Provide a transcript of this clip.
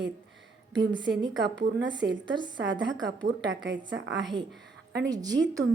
भीमसेनी कापूर नसेल तर साधा कापूर टाकायचा आहे. आणि जी तुम्ही